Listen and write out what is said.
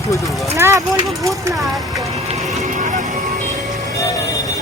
না বলবো ভূত না একদম।